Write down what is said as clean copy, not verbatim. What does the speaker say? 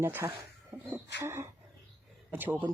นะคะ มาโชว์